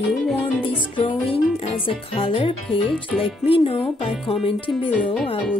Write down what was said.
You want this drawing as a color page, let me know by commenting below. I will